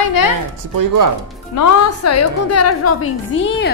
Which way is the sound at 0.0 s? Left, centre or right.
Left.